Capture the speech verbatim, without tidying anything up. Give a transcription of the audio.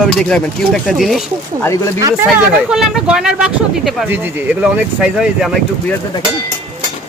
দেখে রাখবেন, কিউট একটা জিনিস। আর এগুলো বিভিন্ন সাইজের হয়। আপনারা অর্ডার করলে আমরা গয়নার বাক্স দিতে পারবো। জি জি জি এগুলো অনেক সাইজ হয়। যে আমরা একটু বিরাট দেখেন।